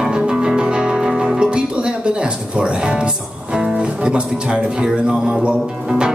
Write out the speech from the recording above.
Well, people have been asking for a happy song. They must be tired of hearing all my woe.